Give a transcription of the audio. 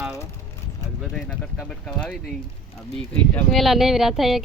આજ બધા એના કટકા બટકા વાવી દઈ, આ બી કઈટા. વેલા નેવરા થાય.